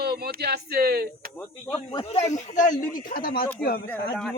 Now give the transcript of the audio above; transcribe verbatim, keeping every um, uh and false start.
মতি আসছে। প্রত্যেক মাথায় লুকি খাতা মারতে হবে সারা জীবন।